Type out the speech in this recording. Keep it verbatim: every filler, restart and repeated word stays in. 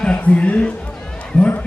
ตัดสิน ผล